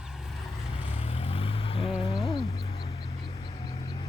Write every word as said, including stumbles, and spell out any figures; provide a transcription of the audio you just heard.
อืม